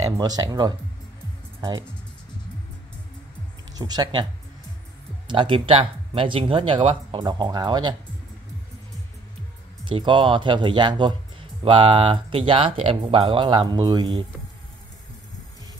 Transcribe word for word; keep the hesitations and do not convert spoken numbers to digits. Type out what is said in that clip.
Em mở sẵn rồi. Đấy. Xuất sắc nha. Đã kiểm tra máy zin hết nha các bác, hoạt động hoàn hảo hết nha. Chỉ có theo thời gian thôi. Và cái giá thì em cũng bảo các bác là mười.